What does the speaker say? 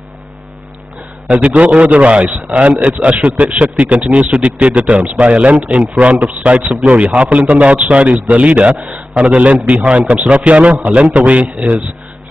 As they go over the rise, and its Ashwa Shakti continues to dictate the terms by a length in front of Sights of Glory. Half a length on the outside is the leader. Another length behind comes Ruffiano. A length away is